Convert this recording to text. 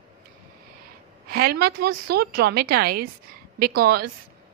Helmuth was so traumatized because